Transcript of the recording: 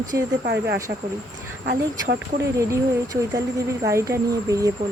যেতে পারবে আশা করি। আলেক ঝট করে রেডি হয়ে চৈতালি দেবীর গাড়িটা নিয়ে বেরিয়ে পড়ল।